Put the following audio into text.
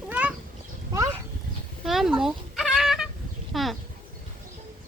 Amo. Ha.